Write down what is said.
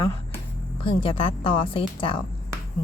เนาะ เพิ่งจะตัดต่อเสร็จเจ้า